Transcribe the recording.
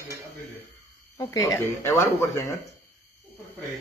Oké. Oké, en waarover ging het?